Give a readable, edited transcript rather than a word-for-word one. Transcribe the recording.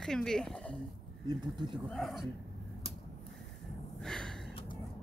Юм бэ? Ийм бүдүүлэг болохоор чинь.